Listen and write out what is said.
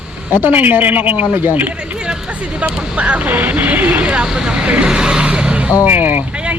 Eto na, meron akong ano dyan. Hirap kasi di ba pag paahon, nahihirapan ako. Oo. Kaya.